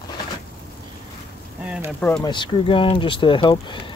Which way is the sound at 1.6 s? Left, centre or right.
Centre.